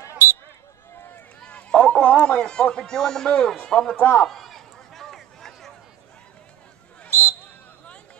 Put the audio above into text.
Oklahoma, you're supposed to be doing the moves from the top.